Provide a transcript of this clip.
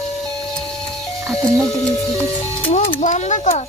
মুখ বন্ধ কর।